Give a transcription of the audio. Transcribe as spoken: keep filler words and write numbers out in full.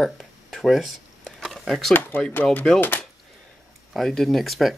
Twist. Actually quite well built. I didn't expect.